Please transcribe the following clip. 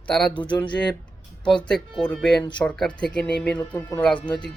তারা দুজন যে পদত্যাগ করবেন, সরকার থেকে নেমে নতুন কোনো রাজনৈতিক।